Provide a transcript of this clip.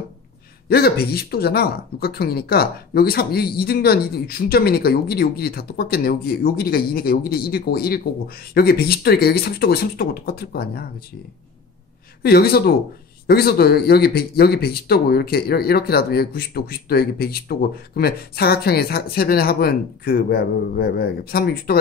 여기가 120도잖아. 육각형이니까 여기 3, 이등변 중점이니까 요 길이 요 길이 다 똑같겠네. 여기 요 길이가 2니까 요 길이 1일 거고 1일 거고 여기 120도니까 여기 30도고 30도고 똑같을 거 아니야. 그치? 여기서도 여기 120도고 이렇게라도 여기 90도 90도 여기 120도고 그러면 사각형의 세 변의 합은 그 뭐야 360도가.